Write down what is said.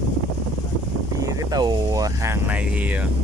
Đi cái tàu hàng này thì.